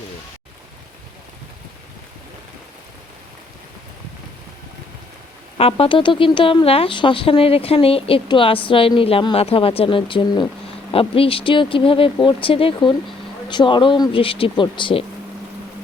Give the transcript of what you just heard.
আপাতত কিন্তু আমরা শ্মশানের এখানে একটু আশ্রয় নিলাম মাথা বাঁচানোর জন্য। আর বৃষ্টিও কিভাবে পড়ছে দেখুন, চরম বৃষ্টি পড়ছে।